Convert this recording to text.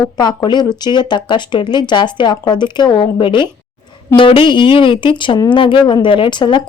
ಉಪ್ಪು ಹಾಕೊಳ್ಳಿ, ರುಚಿಗೆ ತಕ್ಕಷ್ಟು ಇರಲಿ, ಜಾಸ್ತಿ ಹಾಕೋದಕ್ಕೆ ಹೋಗಬೇಡಿ. ನೋಡಿ, ಈ ರೀತಿ ಚೆನ್ನಾಗಿ ಒಂದೆರಡು ಸಲ.